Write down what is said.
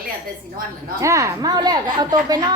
แล้วแต่สินอนเหมือนเนาะ เมาแล้วก็เอาตัวไปนอน